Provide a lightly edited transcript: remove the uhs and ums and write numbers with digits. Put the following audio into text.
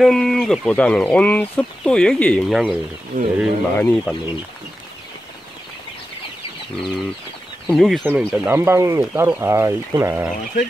이런 것보다는 온습도 여기에 영향을 제일 많이 받는. 그럼 여기서는 이제 난방이 따로, 아, 있구나.